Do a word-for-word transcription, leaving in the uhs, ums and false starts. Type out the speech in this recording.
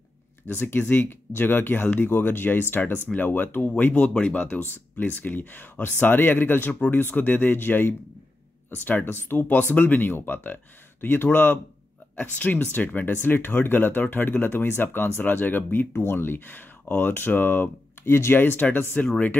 जैसे किसी जगह की हल्दी को अगर जी I status मिला हुआ है तो वही बहुत बड़ी बात है उस प्लेस के लिए, और सारे एग्रीकल्चर प्रोड्यूस को दे दे जी I status तो पॉसिबल भी नहीं हो पाता है। तो ये थोड़ा एक्सट्रीम स्टेटमेंट है, इसलिए थर्ड गलत है, और थर्ड गलत है वहीं से आपका आंसर आ जाएगा B to only. और ये जी I status से रिलेटेड।